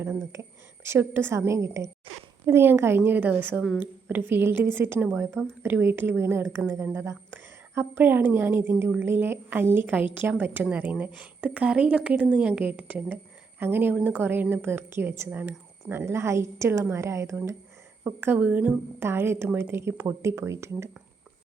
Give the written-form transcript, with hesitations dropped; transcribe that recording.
എന്നൊക്കെ. പക്ഷെ ഒട്ടും സമയം കിട്ടില്ല. ഇത് ഞാൻ കഴിഞ്ഞൊരു ദിവസം ഒരു ഫീൽഡ് വിസിറ്റിന് പോയപ്പം ഒരു വീട്ടിൽ വീണ് കിടക്കുന്നത് കണ്ടതാണ്. അപ്പോഴാണ് ഞാൻ ഇതിന്റെ ഉള്ളിലെ അല്ലി കഴിക്കാൻ പറ്റുമെന്നറിയുന്നത്. ഇത് കറിയിലൊക്കെ ഇടുന്നത് ഞാൻ കേട്ടിട്ടുണ്ട്. അങ്ങനെ അവിടുന്ന് കുറേ എണ്ണം പെറുക്കി വെച്ചതാണ്. നല്ല ഹൈറ്റുള്ള മരമായതുകൊണ്ട് ഒക്കെ വീണും താഴെ എത്തുമ്പോഴത്തേക്ക് പൊട്ടിപ്പോയിട്ടുണ്ട്.